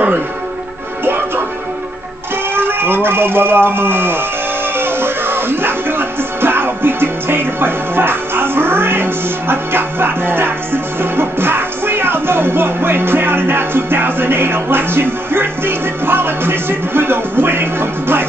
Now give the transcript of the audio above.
I'm not gonna let this battle be dictated by facts. I'm rich! I got fat stacks and super PACs. We all know what went down in that 2008 election. You're a decent politician with a winning complexion.